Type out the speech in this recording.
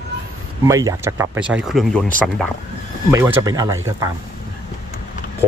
ไม่อยากจะกลับไปใช้เครื่องยนต์สันดาปไม่ว่าจะเป็นอะไรก็ตาม